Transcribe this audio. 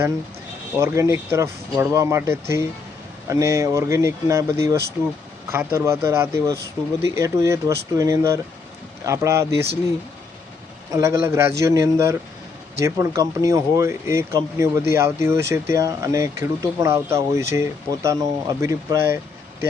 Organic તરફ વળવા માટેથી અને ઓર્ગેનિકના બધી વસ્તુ, ખાતર બાતર, આ તે વસ્તુ બધી એ ટુ ઝેડ વસ્તુ એની અંદર આપણા દેશની અલગ અલગ રાજ્યોની અંદર જે પણ કંપનીઓ હોય એ કંપનીઓ બધી આવતી હોય છે ત્યાં અને ખેડૂતો પણ આવતા હોય છે પોતાનો અભિપ્રાય ત્યાં.